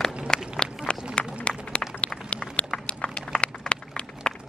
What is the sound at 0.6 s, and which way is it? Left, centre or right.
Run, left.